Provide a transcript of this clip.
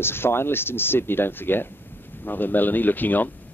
Was a finalist in Sydney, don't forget. Mother Melanie looking on.